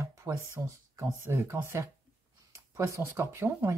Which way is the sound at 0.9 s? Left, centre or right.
Right.